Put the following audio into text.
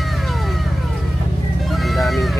Ang daming.